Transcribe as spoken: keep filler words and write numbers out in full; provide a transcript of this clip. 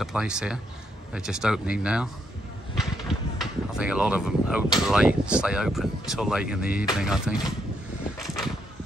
Place here. They're just opening now. I think a lot of them open late, stay open till late in the evening, I think.